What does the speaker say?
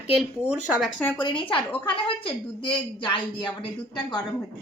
নারকেল পুর সব একসঙ্গে করে নিয়েছি। আর ওখানে হচ্ছে দুধে জাল দিয়া, মানে দুধটা গরম হচ্ছে।